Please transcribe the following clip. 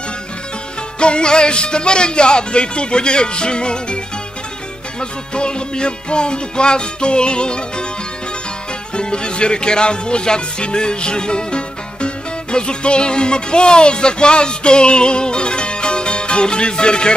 Com esta baralhada e tudo a esmo. Mas o tolo me pondo quase tolo, por me dizer que era avô já de si mesmo. Mas o tolo me pôs a quase tolo, por dizer que era.